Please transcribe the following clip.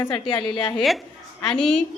साठी आलेले आहेत आणि.